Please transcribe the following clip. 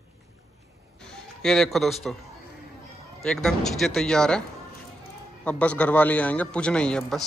ये देखो दोस्तों, एकदम चीज़ें तैयार है। अब बस घर वाले आएंगे, पूजना ही है अब बस।